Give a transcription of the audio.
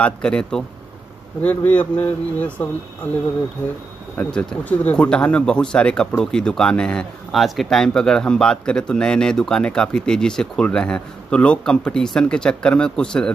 बात करें तो रेट भी अपने लिए सब अलेवल रेट है। अच्छा। उचित रेट। खुटहन में बहुत सारे कपड़ों की दुकानें हैं। आज के टाइम पर अगर हम बात करें तो नए नए दुकानें काफ़ी तेज़ी से खुल रहे हैं, तो लोग कंपटीशन के चक्कर में कुछ